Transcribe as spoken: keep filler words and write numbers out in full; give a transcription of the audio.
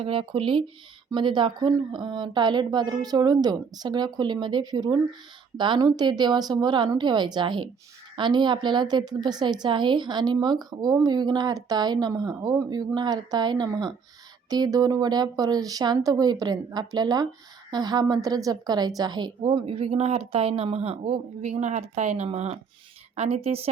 सगळ्या खोलीमध्ये दाखवून टॉयलेट बाथरूम सोडून देऊन सगळ्या खोलीमध्ये फिरून आणून ते देवासमोर आणून ठेवायचं आहे आणि आपल्याला तेथे बसायचं आहे. आणि मग ओम विघ्नहर्ताय नमः, ओम विघ्नहर्ताय नमः, ती दोन वड्या पर शांत होईपर्यंत आपल्याला हा मंत्र जप करायचा आहे. ओम विघ्नहर्ताय नमः, ओम विघ्नहर्ताय नमः. आणि ते.